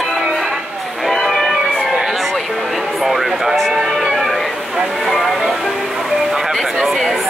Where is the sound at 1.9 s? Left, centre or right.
Centre.